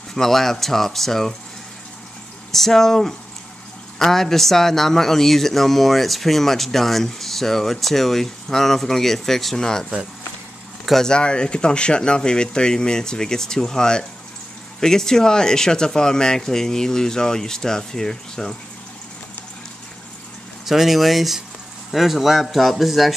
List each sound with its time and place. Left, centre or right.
0.1 s a man's voice: centre
2.5 s a man's voice: centre
11.1 s speech: centre
20.6 s a man's voice: centre